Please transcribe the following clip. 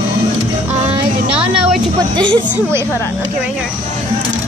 I do not know where to put this. Wait, hold on. Okay, right here.